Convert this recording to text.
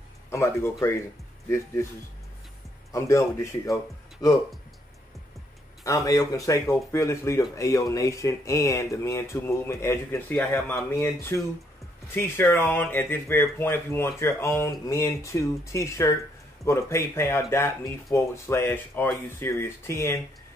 I'm about to go crazy. This is, I'm done with this shit, though. Look, I'm Ayo Canseco, fearless leader of AO Nation and the Men 2 Movement. As you can see, I have my Men 2 t-shirt on at this very point. If you want your own Men 2 t-shirt, go to paypal.me/areyouserious10.